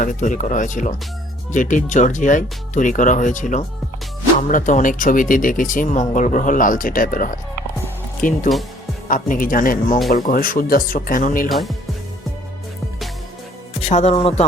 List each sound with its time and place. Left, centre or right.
0.0 s speech: left
11.4 s speech: centre
13.8 s speech: left